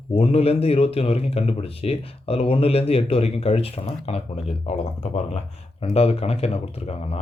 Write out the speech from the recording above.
1லேருந்து 21 வரைக்கும் கண்டுபிடிச்சி அதில் 1லேருந்து 8 வரைக்கும் கழிச்சிட்டோம்னா கணக்கு முடிஞ்சது, அவ்வளோதான். இப்போ பாருங்களேன், ரெண்டாவது கணக்கு என்ன கொடுத்துருக்காங்கன்னா,